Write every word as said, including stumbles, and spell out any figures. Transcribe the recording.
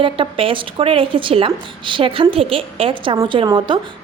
একটা পেস্ট করে রেখেছিলাম, সেখান থেকে এক চামচের মতো।